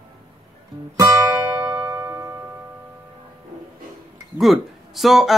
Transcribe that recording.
Good. So,